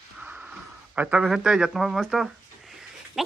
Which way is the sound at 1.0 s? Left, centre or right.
Right.